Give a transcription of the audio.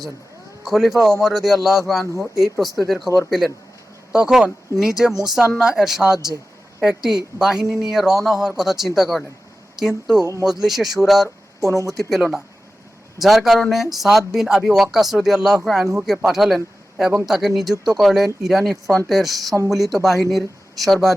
জন্য। খলিফা ওমর রাদিয়াল্লাহু আনহু এই প্রস্তুতির খবর পেলেন। তখন নিজে মুসান্না এর সাহায্যে একটি বাহিনী নিয়ে রওনা হওয়ার কথা চিন্তা করলেন, কিন্তু মজলিসে শুরার অনুমতি পেল না, যার কারণে সাদ বিন আবি ওয়াক্কাস রাদিয়াল্লাহু আনহুকে পাঠালেন এবং তাকে নিযুক্ত করলেন ইরানি ফ্রন্টের সম্মিলিত বাহিনীর সর্বাধিনায়ক।